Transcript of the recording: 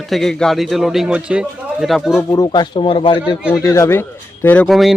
থেকে গাড়িতে লোডিং হচ্ছে, যেটা পুরো পুরো কাস্টমার বাড়িতে পৌঁছে যাবে। তো এরকমই।